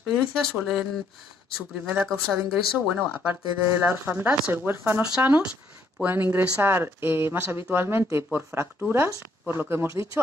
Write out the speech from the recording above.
Experiencia suelen, su primera causa de ingreso, bueno, aparte de la orfandad, ser huérfanos sanos, pueden ingresar más habitualmente por fracturas, por lo que hemos dicho.